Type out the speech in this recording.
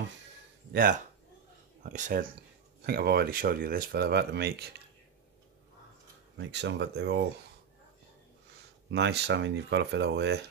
Yeah, like I said, I think I've already showed you this, but I've had to make some, but they're all nice. I mean, you've got a bit of wear.